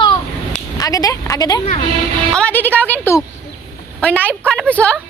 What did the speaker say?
আগে দে, আগে দে। আমার দিদি কাও কিন্তু ওই নাইফ খানে পিছো।